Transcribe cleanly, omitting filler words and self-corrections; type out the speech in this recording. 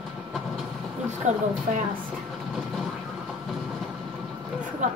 We just gotta go fast. I forgot.